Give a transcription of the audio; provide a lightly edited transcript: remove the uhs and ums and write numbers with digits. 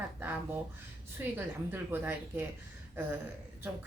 해놨다, 뭐 수익을 남들보다 이렇게 좀.